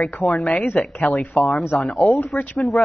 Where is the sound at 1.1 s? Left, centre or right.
Left.